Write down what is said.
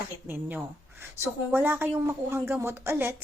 Sakit ninyo. So, kung wala kayong makuhang gamot ulit.